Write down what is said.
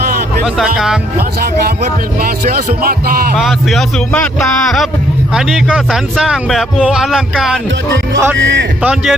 ภาษากลาง ภาษากลางเพิ่นเป็นปลาเสือสุมาตา ปลาเสือสุมาตาครับ อันนี้ก็สรรสร้างแบบโออลังการ ตัวจริงก็มี ตอนเย็น